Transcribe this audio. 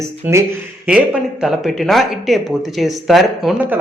ఏ పని తలపెట్టినా ఇట్టే పూర్తి చేస్తారు. ఉన్నత.